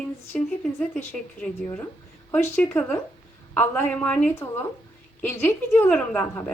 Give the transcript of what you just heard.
İzlediğiniz için hepinize teşekkür ediyorum. Hoşça kalın. Allah'a emanet olun. Gelecek videolarımdan haber.